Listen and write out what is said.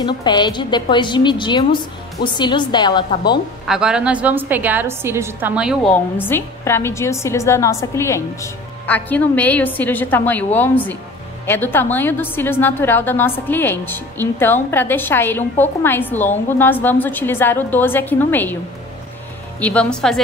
No pad, depois de medirmos os cílios dela, tá bom? Agora nós vamos pegar os cílios de tamanho 11 para medir os cílios da nossa cliente. Aqui no meio, os cílios de tamanho 11 é do tamanho dos cílios natural da nossa cliente. Então, para deixar ele um pouco mais longo, nós vamos utilizar o 12 aqui no meio. E vamos fazer